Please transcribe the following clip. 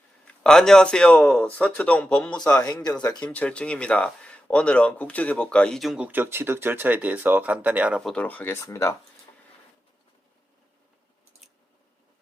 안녕하세요. 서초동 법무사 행정사 김철중입니다. 오늘은 국적회복과 이중국적 취득 절차에 대해서 간단히 알아보도록 하겠습니다.